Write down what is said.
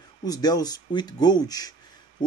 Os Devils with Gold.